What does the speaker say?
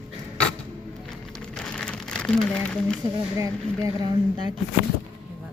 तुम्हाला एकदा मी सगळं बॅकग्राऊंड दाखवते. हे बघा.